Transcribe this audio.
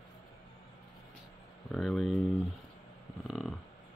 Riley.